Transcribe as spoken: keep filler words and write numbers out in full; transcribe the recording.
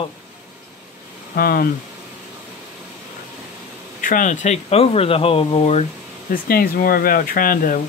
Um, trying to take over the whole board. This game's more about trying to